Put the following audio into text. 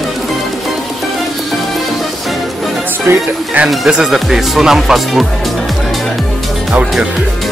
Street, and this is the place, Sonam Fast Food out here.